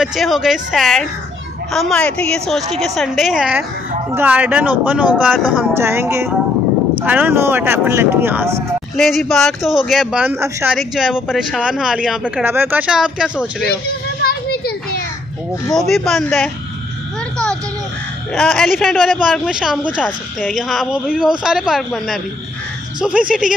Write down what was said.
बच्चे हो गए सैड। हम आए थे ये सोच के कि संडे है, गार्डन ओपन होगा तो हम जाएंगे। I don't know what happened, let me ask. ले जी, पार्क तो हो गया बंद। अब शारिक जो है वो परेशान हाल यहाँ पे खड़ा हुआ है। काशा, आप क्या सोच रहे हो? पार्क में चलते हैं। वो भी बंद है। एलिफेंट वाले पार्क में शाम को जा सकते हैं। यहाँ वो भी बहुत सारे पार्क बंद है अभी। सूफी सिटी के।